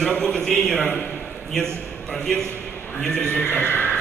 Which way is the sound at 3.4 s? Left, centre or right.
Left.